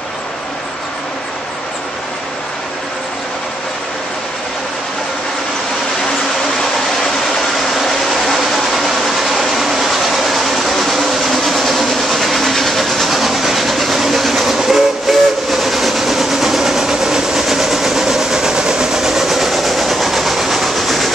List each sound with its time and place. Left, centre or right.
7.7 s train: centre